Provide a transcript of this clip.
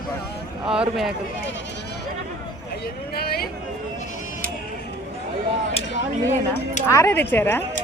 ఆరు మేకలు. మీయేనా? ఆరే తెచ్చారా?